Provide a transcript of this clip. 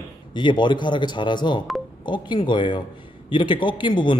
이게 머리카락이 자라서 꺾인 거예요. 이렇게 꺾인 부분을